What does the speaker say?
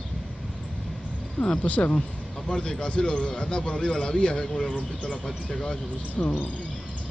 Ah, pues ya. Aparte, el casero anda por arriba de la vía, ve cómo le rompió toda la patita al caballo. Oh.